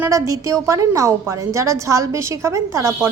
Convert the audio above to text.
আপনারা দিতেও পারেন, নাও পারেন। যারা ঝাল বেশি খাবেন তারা পরে।